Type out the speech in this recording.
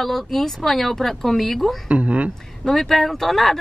Falou em espanhol comigo. Não me perguntou nada.